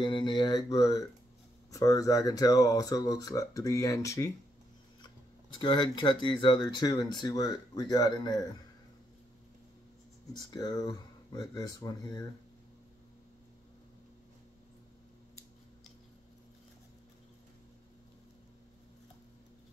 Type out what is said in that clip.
In the egg, but as far as I can tell, also looks like to be Enchi. Let's go ahead and cut these other two and see what we got in there. Let's go with this one here.